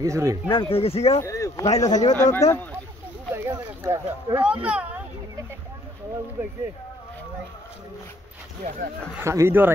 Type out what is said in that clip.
কিছু রে। না গেছি গা বাইলে খালি তো। আমি ডরাই।